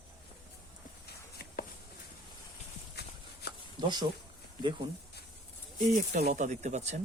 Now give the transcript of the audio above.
দর্শক দেখুন, এই একটা লতা দেখতে পাচ্ছেন।